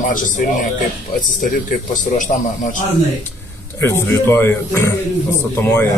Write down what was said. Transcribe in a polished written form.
Mačas Vilniuje, kaip atsistatyt, kaip pasiruošt tam mačui? Taip, rytoj atstatomoji.